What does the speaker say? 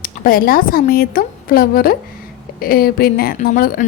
അപ്പോൾ എല്ലാ സമയത്തും ഫ്ലവർ പിന്നെ നമ്മൾ.